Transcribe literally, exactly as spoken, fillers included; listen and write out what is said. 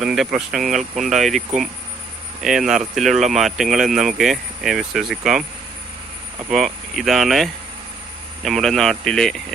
പ്രശ്നങ്ങൾ കൊണ്ടായിരിക്കും നിറത്തിലുള്ള മാറ്റങ്ങൾ എന്ന് നമുക്ക് വിശ്വസിക്കാം. അപ്പോൾ ഇതാണ് നമ്മുടെ നാട്ടിലെ.